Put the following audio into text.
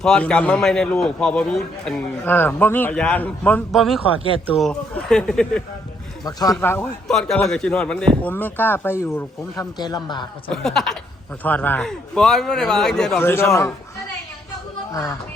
ทอดกลับมาใหม่ในลูกพอบ่มีอัน เออบ่มี พยาน บ่มีขอแก้ตัวบักทอดว่าโอ้ย ทอดกันแล้วก็ชินฮอดมันเด้ ผมไม่กล้าไปอยู่ ผมทำใจลำบากว่าซั่นว่าบักทอดว่า บอยไม่ได้ว่าไอเดียดอกพี่น้อง อ่า